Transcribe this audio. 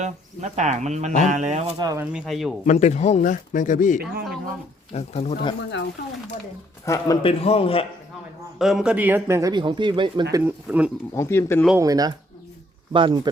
หน้าต่างมันนานแล้วว่าก็มันไม่มีใครอยู่ มันเป็นห้องนะแมงกะบี้ เป็นห้องเป็นห้อง อ่ะท่านโทษฮะ เมืองเอาเข้าบ่เด่น ฮะมันเป็นห้องฮะ เป็นห้องเป็นห้อง เออมันก็ดีนะแมงกะบี้ของพี่ไม่มันเป็นมันของพี่มันเป็นโล่งเลยนะ บ้านเป็น